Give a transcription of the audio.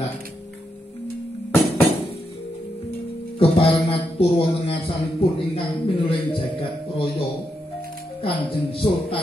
Kepareng matur wonten ngarsanipun ingkang minuling jagat raya Kanjeng Sultan.